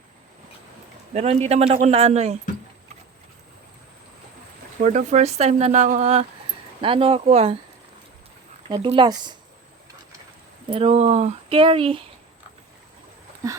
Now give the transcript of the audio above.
Pero hindi naman ako na ano eh. For the first time na ano ako ah. Nadulas. Pero carry.